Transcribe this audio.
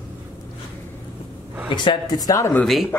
Except it's not a movie.